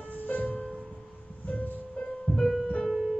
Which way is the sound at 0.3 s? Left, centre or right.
Left.